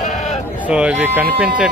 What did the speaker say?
So ఇవి కనిపించే.